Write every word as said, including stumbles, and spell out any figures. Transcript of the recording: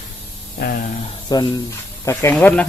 อ่าส่วนตะแกรงรถนะ